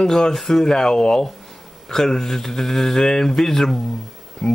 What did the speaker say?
Go through that wall because it's invisible.